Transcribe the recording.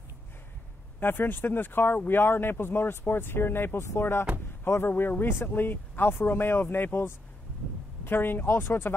Now, if you're interested in this car, we are Naples Motorsports here in Naples, Florida. However, we are recently Alfa Romeo of Naples, carrying all sorts of